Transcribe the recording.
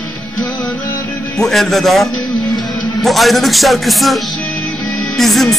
Bu elveda, bu ayrılık şarkısı bizim.